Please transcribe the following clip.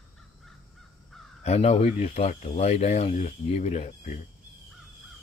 I know he just like to lay down and just give it up here.